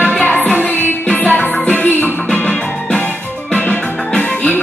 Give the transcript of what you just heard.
Обязаны писать стихи.